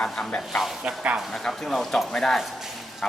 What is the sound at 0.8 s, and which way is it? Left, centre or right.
Speech, centre.